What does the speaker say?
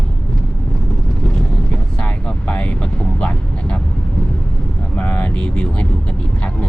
เลี้ยวซ้ายก็ไปปทุมวันนะครับ มารีวิวให้ดูกันอีกครั้งหนึ่ง